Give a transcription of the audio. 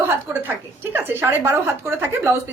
হাত করে থাকে, ঠিক আছে? 12.5 হাত করে থাকে ব্লাউজ।